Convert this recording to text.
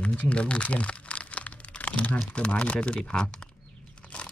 静的路线。你看，这蚂蚁在这里爬。